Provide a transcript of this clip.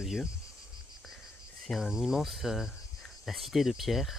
Vieux. C'est un immense, la cité de pierre.